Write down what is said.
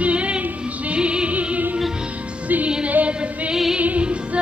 Changing, seeing everything.